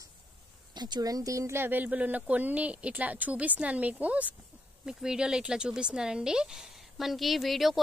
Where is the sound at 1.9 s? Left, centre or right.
Right.